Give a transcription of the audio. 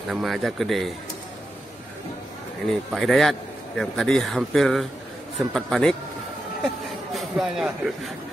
Nama aja kedai. Ini Pak Hidayat yang tadi hampir sempat panik.